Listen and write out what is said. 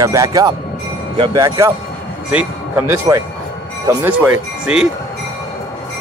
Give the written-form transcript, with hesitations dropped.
Back up. You gotta back up. See? Come this way. Come this way. See?